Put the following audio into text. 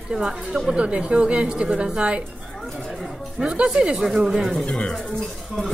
では一言で表現してください。難しいでしょ、表現。ね。